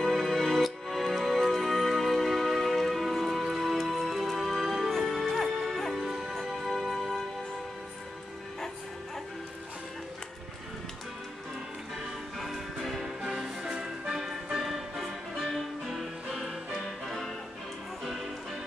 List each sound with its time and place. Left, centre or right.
0.0 s music: centre
12.0 s music: centre; by 14.1 s right
14.1 s music: centre
15.0 s music: centre